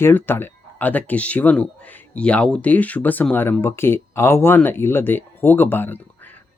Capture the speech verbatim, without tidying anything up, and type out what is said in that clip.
ಕೇಳುತ್ತಾಳೆ. ಅದಕ್ಕೆ ಶಿವನು ಯಾವುದೇ ಶುಭ ಸಮಾರಂಭಕ್ಕೆ ಆಹ್ವಾನ ಇಲ್ಲದೆ ಹೋಗಬಾರದು.